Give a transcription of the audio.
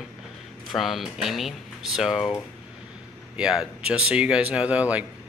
from Amy. So yeah, just so you guys know though, like,